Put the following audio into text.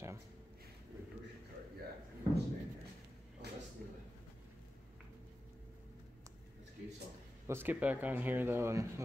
Sam. Yeah, I'm staying here. Oh, that's Gates. Let's get back on here though and.